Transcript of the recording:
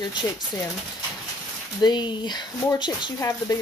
Chicks in. The more chicks you have, the bigger